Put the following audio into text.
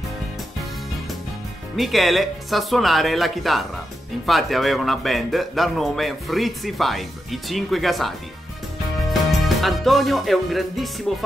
Michele sa suonare la chitarra, infatti aveva una band dal nome Frizzi Five, i 5 gasati. Antonio è un grandissimo